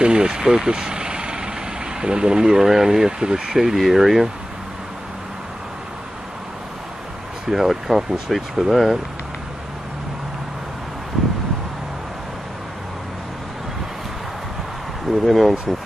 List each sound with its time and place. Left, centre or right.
0.0 s speech: right
7.5 s speech: centre
15.0 s speech: centre